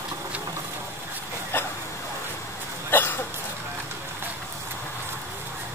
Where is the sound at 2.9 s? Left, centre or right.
Left.